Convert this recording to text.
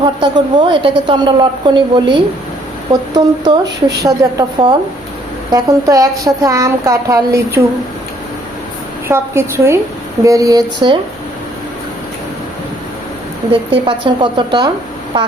ভর্তা করব। এটাকে তো আমরা লটকনি বলি, অত্যন্ত সুস্বাদু একটা ফল। এখন তো একসাথে আম, কাঁঠাল, লিচু সব কিছুই বেরিয়েছে। দেখতেই পাচ্ছেন কতটা।